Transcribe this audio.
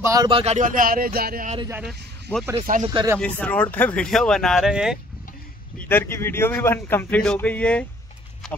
बार बार गाड़ी वाले आ रहे जा रहे आ रहे जा रहे, बहुत परेशान कर रहे हैं। इस रोड पे वीडियो बना रहे हैं, इधर की वीडियो भी बन कंप्लीट हो गई है।